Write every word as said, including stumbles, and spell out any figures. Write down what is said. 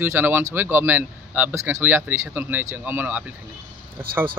Future no wansugui government bwskang salo yapri seton hinui chwng omono appeal khainai.